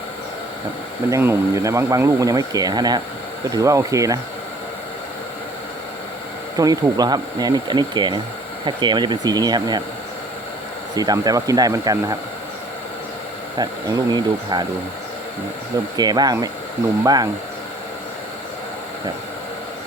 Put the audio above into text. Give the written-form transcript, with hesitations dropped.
ครับมันยังหนุ่มอยู่นะบางลูกมันยังไม่แก่นะครับก็ถือว่าโอเคนะ ช่วงนี้ถูกแล้วครับเนี่ยอันนี้แก่เนี่ยถ้าแก่มันจะเป็นสีอย่างนี้ครับเนี่ยครับ สีดำแต่ว่ากินได้เหมือนกันนะครับ ถ้าอย่างลูกนี้ดูผ่าดู เนี่ยเริ่มแก่บ้างไม่หนุ่มบ้าง ครับ